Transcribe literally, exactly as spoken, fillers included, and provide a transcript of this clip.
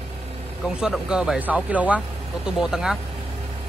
Công suất động cơ bảy mươi sáu ki lô oát, có turbo tăng áp.